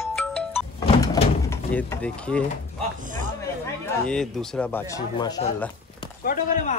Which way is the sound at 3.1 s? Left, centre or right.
Right.